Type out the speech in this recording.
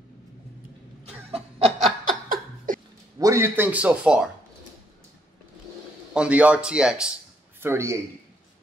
What do you think so far on the RTX 3080?